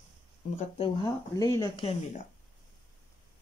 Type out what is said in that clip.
نغطيوها ليلة كاملة.